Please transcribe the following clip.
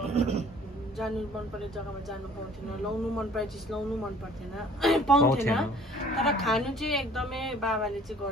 जानु मन परेको जग्गामा जानु पाउँथेन, लाउनु मन परेको चिज लाउनु मन पर्थेन, पाउँथेन। तर खानु चाहिँ एकदमै बाबाले चाहिँ।